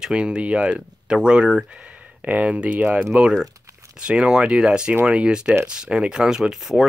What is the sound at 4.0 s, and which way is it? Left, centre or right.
Speech, centre.